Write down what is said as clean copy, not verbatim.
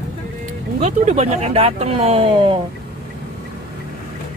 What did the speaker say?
Enggak tuh udah banyak yang dateng no.